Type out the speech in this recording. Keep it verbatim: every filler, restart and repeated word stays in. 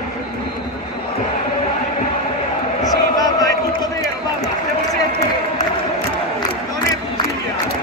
Sì, mamma, è tutto vero, mamma, stiamo sempre. Non è bugia.